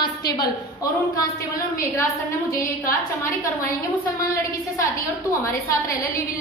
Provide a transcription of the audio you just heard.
Constable, और उन constable और मेघराज सर ने मुझे ये कहा, चमारी करवाएंगे मुसलमान लड़की से शादी और तू हमारे साथ रह ले, लिव।